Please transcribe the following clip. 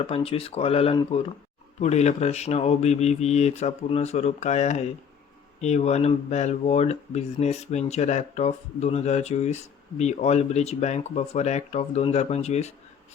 25, Kuala Lumpur. पुढील प्रश्न, OBBBAचा पूर्ण स्वरूप काय आहे? A One Backward Business Venture Act of 2024, B All Bridge Bank Buffer Act of 2025.